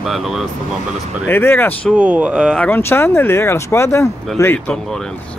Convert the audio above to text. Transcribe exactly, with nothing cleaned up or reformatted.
Bello, quella è stata una bella esperienza. Ed era su uh, Aron Channel, era la squadra? Del Leyton Orient, sì.